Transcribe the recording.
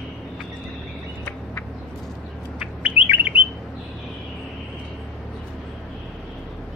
(no speech)